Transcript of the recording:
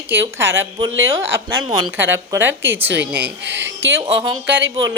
কেউ খারাপ বললেও আপনার মন খারাপ করার কিছুই নেই, কেউ অহংকারী।